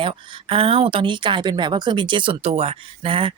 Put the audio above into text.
วอ้าวตอนนี้กลายเป็นแบบว่าเครื่องบินเจ็ตส่วนตัวนะ